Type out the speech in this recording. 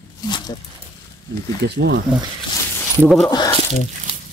Ang tigas mo ah. Duga bro.